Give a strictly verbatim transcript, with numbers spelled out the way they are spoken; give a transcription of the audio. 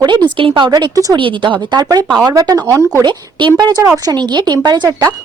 করে ডিস্কেলিং পাউডার একটু ছড়িয়ে দিতে হবে। তারপরে power button on করে টেম্পারেচার অপশানে গিয়ে টেম্পারেচারটা।